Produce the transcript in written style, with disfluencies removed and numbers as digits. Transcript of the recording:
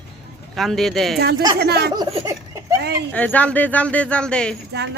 কান দিয়ে দে। জাল দিচ্ছে না। এই জাল দে, জাল দে, জাল দে। জাল।